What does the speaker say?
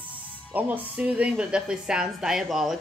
Almost soothing, but it definitely sounds diabolical.